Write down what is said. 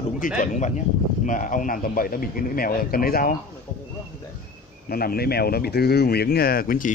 Đúng kỳ chuẩn đúng bạn nhé. Nhưng mà ong làm tầm bậy nó bị cái lưỡi mèo rồi, cần lấy dao không? Nó nằm lưỡi mèo nó bị thư miếng quý anh chị.